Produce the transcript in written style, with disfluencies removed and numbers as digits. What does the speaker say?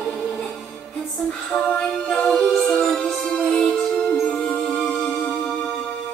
And somehow I know he's on his way to me.